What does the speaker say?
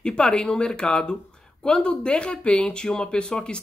E parei no mercado, quando de repente uma pessoa que